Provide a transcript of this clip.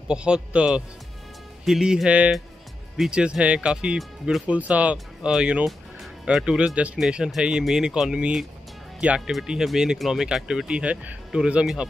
बहुत हिली है, बीचेस हैं, काफ़ी ब्यूटीफुल सा tourist destination है। ये मेन इकोनॉमी की एक्टिविटी है, main economic activity है टूरिज़्म यहाँ।